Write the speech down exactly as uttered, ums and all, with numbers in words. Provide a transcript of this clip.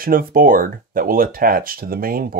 Of board that will attach to the main board.